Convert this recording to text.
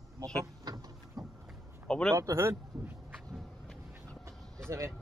Motor. Open it. Pop the hood. Ya se ve.